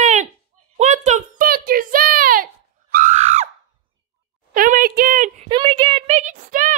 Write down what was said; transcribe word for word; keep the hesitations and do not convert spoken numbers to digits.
What the fuck is that? Ah! Oh my god! Oh my god! Make it stop!